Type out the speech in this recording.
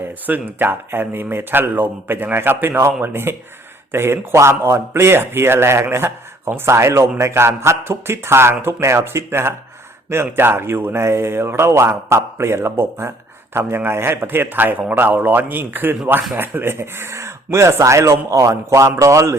ซึ่งจากแอนิเมชันลมเป็นยังไงครับพี่น้องวันนี้ จะเห็นความอ่อนเปลี้ยเพลียแรงนะฮะของสายลมในการพัดทุกทิศทางทุกแนวทิศนะฮะ เนื่องจากอยู่ในระหว่างปรับเปลี่ยนระบบฮะทำยังไงให้ประเทศไทยของเราร้อนยิ่งขึ้นว่างั้นเลย เมื่อสายลมอ่อนความร้อนหรือ